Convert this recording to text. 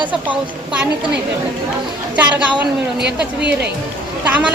असं पाऊस पाणीच नाही भेटत. चार गावां मिळून एकच विहीर आहे, तर आम्हाला.